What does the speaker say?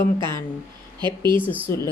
วมกัน happy สุดๆเลย